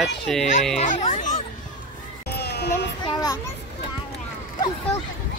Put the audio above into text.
Watching. Her name is Clara. She's so